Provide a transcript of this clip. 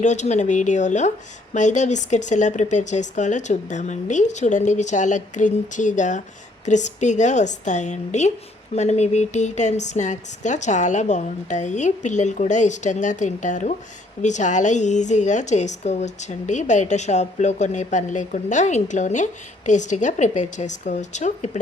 ఈరోజు మన వీడియోలో మైదా బిస్కెట్స్ ఎలా ప్రిపేర్ చేసుకోవాలో చూద్దామండి. చూడండి, ఇవి చాలా క్రంచీగా క్రిస్పీగా వస్తాయండి. మనం ఇవి టీ టైమ్ స్నాక్స్గా చాలా బాగుంటాయి. పిల్లలు కూడా ఇష్టంగా తింటారు. ఇవి చాలా ఈజీగా చేసుకోవచ్చండి. బయట షాప్లో కొనే పని లేకుండా ఇంట్లోనే టేస్టీగా ప్రిపేర్ చేసుకోవచ్చు. ఇప్పుడు.